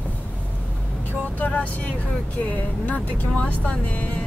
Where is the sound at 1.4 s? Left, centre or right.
Left.